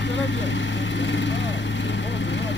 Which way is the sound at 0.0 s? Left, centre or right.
Left.